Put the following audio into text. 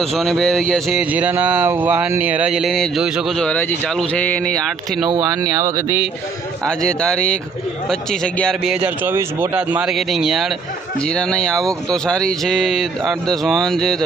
સોનીભાઈ આવી ગયા છે જીરાના વાહનની હરાજી લઈને. જોઈ શકો છો, હરાજી ચાલુ છે. એની 8થી 9 વાહનની આવક હતી. આજે તારીખ 25/11/2024, બોટાદ માર્કેટિંગ યાર્ડ. જીરાની આવક તો સારી છે, 8-10 વાહન છે.